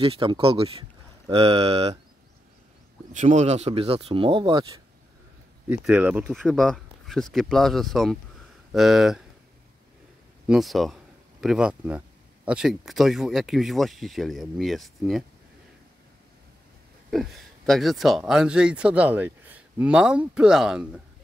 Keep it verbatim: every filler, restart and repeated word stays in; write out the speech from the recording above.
Gdzieś tam kogoś, e, czy można sobie zacumować i tyle, bo tu chyba wszystkie plaże są, e, no co, prywatne. Znaczy ktoś, jakimś właścicielem jest, nie? Także co, Andrzej, co dalej? Mam plan.